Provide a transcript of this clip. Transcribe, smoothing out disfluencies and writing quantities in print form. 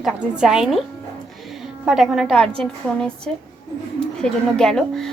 কাজে যায়নি, বাট এখন একটা আর্জেন্ট ফোন এসছে, সেজন্য গেল।